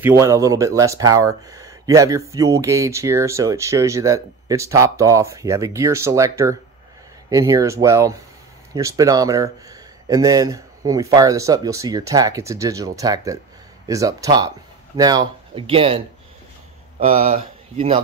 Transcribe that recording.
If you want a little bit less power, you have your fuel gauge here, so it shows you that it's topped off. You have a gear selector in here as well, your speedometer, and then when we fire this up, you'll see your tach. It's a digital tach that is up top. Now, again, you know,